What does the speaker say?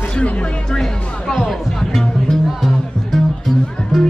2, 3, 4.